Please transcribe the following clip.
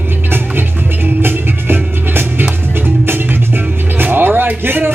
All right, give it up.